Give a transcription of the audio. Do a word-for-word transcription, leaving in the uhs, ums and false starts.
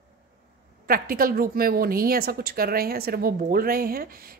Practical रूप में वो नहीं ऐसा कुछ कर रहे हैं, सिर्फ वो बोल रहे हैं।